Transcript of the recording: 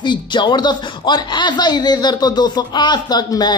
जबरदस्त और ऐसा इरेजर तो दोस्तों आज तक मैं।